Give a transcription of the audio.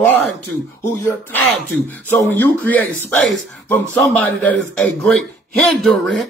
Aligned to, who you're tied to. So when you create space from somebody that is a great hindrance,